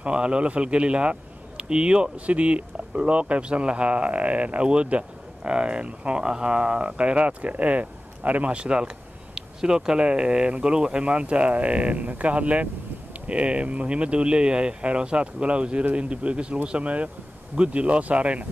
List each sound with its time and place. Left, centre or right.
0.0 s speech: right